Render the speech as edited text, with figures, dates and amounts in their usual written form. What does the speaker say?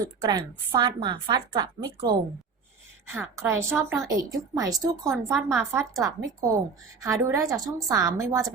สุดแกร่งฟาดมาฟาดกลับไม่โกง หากใครชอบนางเอกยุคใหม่สู้คนฟาดมาฟาดกลับไม่โกง หาดูได้จากช่อง 3 ไม่ว่าจะ